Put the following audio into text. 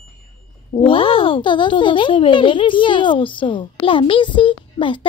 ¡Wow! Todo se ve delicioso. La Missy va a estar